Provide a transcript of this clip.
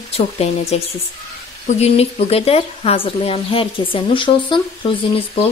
Çox bəyənəcəksiniz. Bugünlük bu qədər. Hazırlayan hər kəsə nuş olsun. Ruziniz bol.